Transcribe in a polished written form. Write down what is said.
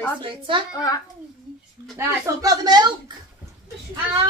Sweetie. All right. Right, so I've got the milk.